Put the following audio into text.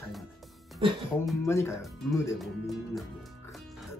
会話ない。ほんまに会話無でもうみんなもう。